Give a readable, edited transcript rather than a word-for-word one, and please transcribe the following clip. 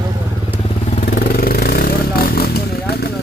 Por la oportunidad que nos